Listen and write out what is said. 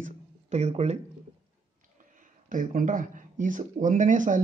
ತೆಗೆದುಕೊಳ್ಳಿ. ತೆಗೆದುಕೊಂಡ್ರೆ ಈ ಒಂದನೇ ಸಾಲಿನ.